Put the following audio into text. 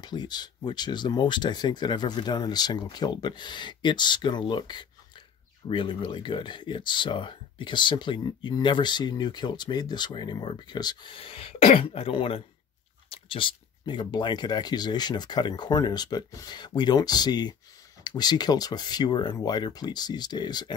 Pleats, which is the most I think that I've ever done in a single kilt, but it's going to look really, really good. It's because simply you never see new kilts made this way anymore, because I don't want to just make a blanket accusation of cutting corners, but we see kilts with fewer and wider pleats these days.